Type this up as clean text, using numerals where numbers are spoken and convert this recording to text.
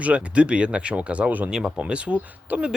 Gdyby jednak się okazało, że on nie ma pomysłu, to my